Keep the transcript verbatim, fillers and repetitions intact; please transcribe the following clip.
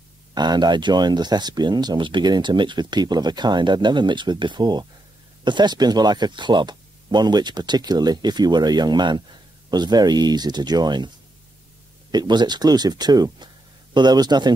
And I joined the Thespians and was beginning to mix with people of a kind I'd never mixed with before. The Thespians were like a club, one which, particularly if you were a young man, was very easy to join. It was exclusive too, though there was nothing